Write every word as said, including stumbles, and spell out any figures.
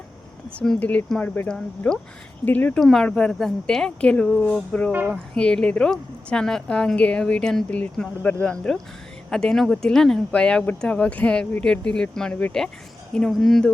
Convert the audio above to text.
ಸುಮ್ಮನೆ ಡಿಲೀಟ್ ಮಾಡಿಬಿಡು ಅಂದರು. ಡಿಲೀಟು ಮಾಡಬಾರ್ದಂತೆ ಕೆಲವೊಬ್ಬರು ಹೇಳಿದರು, ಚಾನಲ್ ಹಂಗೆ ವೀಡಿಯೋನ ಡಿಲೀಟ್ ಮಾಡಬಾರ್ದು ಅಂದರು. ಅದೇನೋ ಗೊತ್ತಿಲ್ಲ, ನನಗೆ ಭಯ ಆಗ್ಬಿಡ್ತು, ಆವಾಗಲೇ ವೀಡಿಯೋ ಡಿಲೀಟ್ ಮಾಡಿಬಿಟ್ಟೆ. ಇನ್ನು ಒಂದು.